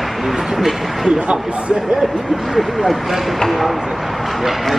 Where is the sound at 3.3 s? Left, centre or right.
Centre.